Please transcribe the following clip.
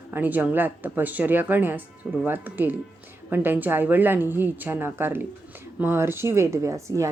आणि जंगलात तपश्चर्या करण्यास सुरुवात केली. पण त्यांच्या आईवडिलांनी ही इच्छा नाकारली. महर्षी वेदव्यास.